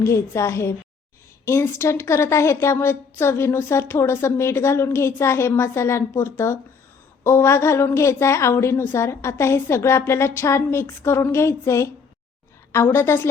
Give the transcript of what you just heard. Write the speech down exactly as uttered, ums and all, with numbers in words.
घ्यायचं आहे. इन्स्टंट करत आहे, त्यामुळे चवीनुसार थोडंसं मीठ घालून घ्यायचं आहे, मसाल्यांपुरतं ओवा घालून घ्यायचा आहे आवडीनुसार. आता हे सगळं आपल्याला छान मिक्स करून घ्यायचं आहे. आवडत असल्या.